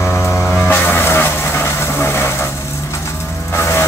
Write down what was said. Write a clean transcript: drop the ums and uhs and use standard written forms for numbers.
(no speech)